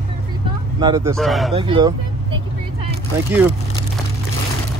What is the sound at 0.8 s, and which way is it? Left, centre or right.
Speech, centre.